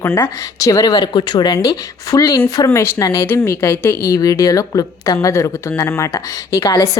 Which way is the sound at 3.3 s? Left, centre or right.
Left.